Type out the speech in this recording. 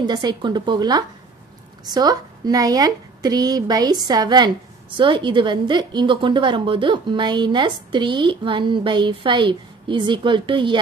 இந்த சைட் கொண்டு போகலாம். So 9 3 by 7. So இது வந்து இங்கே கொண்டு வரும்போது minus 3 1 by 5 is equal to.